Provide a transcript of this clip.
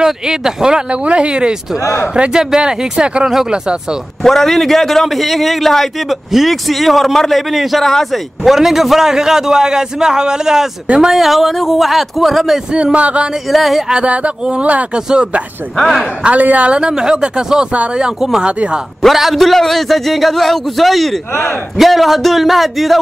Ciidda xula lagula hiiraysto, rajo beena hiigsaa karoon hog la saadsado. War adiina geegidhoonba hiig hiig lahaytib hiigsi ii horumar laybiniin sharahaasay. War ninka faraha ka qaad, waa agaasimaha xawaaladahaas. Nimayahow, anigu waxaad ku warramaysiin maaqaani. Ilaahay cadaada quunlaha ka soo baxshay, caliyaalana maxoogga ka soo saarayaan ku mahadihaa. War Cabdullaw Ciise Jiingad wuxuu ku soo yidhi geelu hadduu ilmaha diido.